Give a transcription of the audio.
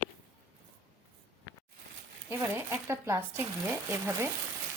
এবারে একটা প্লাস্টিক দিয়ে এভাবে।